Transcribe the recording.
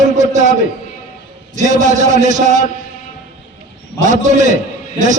করতে হবে। যে বা যারা নেশার মাধ্যমে নেশা।